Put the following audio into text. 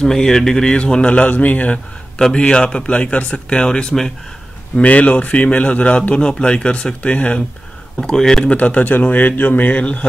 में ये डिग्रीज़ होना लाजमी है, तभी आप अप्लाई कर सकते हैं। और इसमें मेल और फीमेल हजरात दोनों अप्लाई कर सकते हैं। आपको एज बताता चलूँ, एज जो मेल।